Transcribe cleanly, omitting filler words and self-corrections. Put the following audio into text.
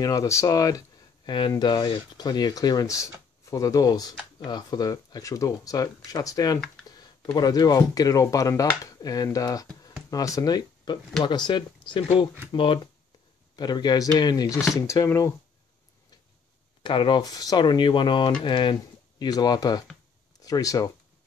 On either side, and yeah, plenty of clearance for the doors, for the actual door. So it shuts down. But what I do, I'll get it all buttoned up and nice and neat. But like I said, simple mod. Battery goes there in the existing terminal. Cut it off, solder a new one on, and use a LiPo 3 cell.